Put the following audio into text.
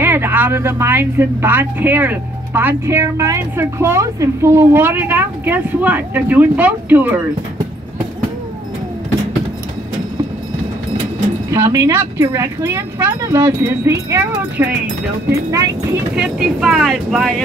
And out of the mines in Bonne Terre. Bonne Terre mines are closed and full of water now. Guess what? They're doing boat tours. Coming up directly in front of us is the Aerotrain, built in 1955 by